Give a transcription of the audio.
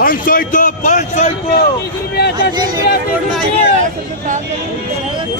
500 ही तो, 500 ही तो। 30 रुपया, 10 रुपया, 30 रुपया।